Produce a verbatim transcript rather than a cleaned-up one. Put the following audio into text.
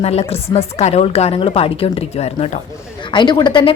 നല്ല Christmas Carol ഗാനങ്ങൾ പാടിക്കൊണ്ടിരിക്കുമായിരുന്നു കേട്ടോ. അതിന്റെ കൂടെ തന്നെ.